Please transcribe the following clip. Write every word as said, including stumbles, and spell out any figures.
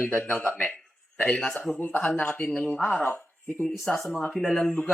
Kalidad ng kape. Dahil nga sa pupuntahan natin ngayong araw, itong isa sa mga kilalang lugar.